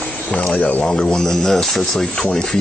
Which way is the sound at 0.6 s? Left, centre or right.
Left.